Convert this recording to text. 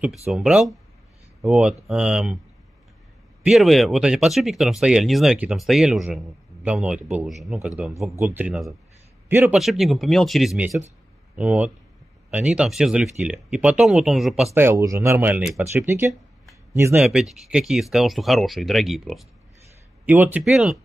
Ступицу он брал. Вот. Первые вот эти подшипники, которые там стояли, не знаю, какие там стояли уже, давно это было уже, ну, когда он, года три назад. Первый подшипник он поменял через месяц. Вот. Они там все залюфтили. И потом вот он уже поставил уже нормальные подшипники. Не знаю, опять-таки, какие, сказал, что хорошие, дорогие просто. И вот теперь он